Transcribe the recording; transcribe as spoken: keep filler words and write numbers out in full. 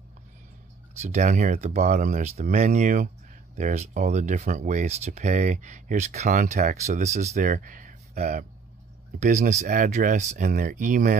So down here at the bottom, there's the menu. There's all the different ways to pay. Here's contact. So this is their uh, business address and their email.